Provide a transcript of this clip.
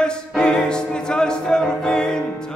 Es ist nichts als der Wind.